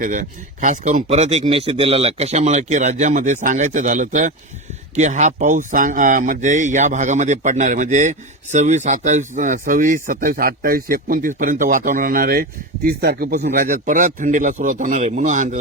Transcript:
खास करून परत एक मेसेज दिलेला आहे. कशामुळे की राज्यामध्ये सांगायचं झालं तर की हा पाऊस म्हणजे या भागामध्ये पडणार आहे, म्हणजे 26, 27, 26, 27, 28, 29 पर्यंत वातावरण राहणार आहे. 30 तारखेपासून राज्यात परत थंडीला सुरुवात होणार आहे. म्हणून.